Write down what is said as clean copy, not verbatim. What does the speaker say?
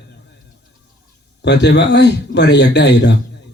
ปฏิว่าเอ้ยบ่ได้อยากได้ดอก